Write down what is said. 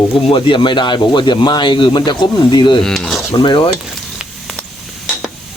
คุมวัวเทียมไม่ได้บอกว่าเทียมไม้คือมันจะคมทันทีเลย มันไม่ร้อย